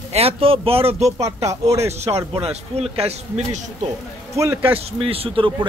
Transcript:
এত বড় দোপাট্টা, ওরে সর্বনাশ, ফুল কাশ্মীরি সুতো, ফুল কাশ্মীরি সুতোর উপরে।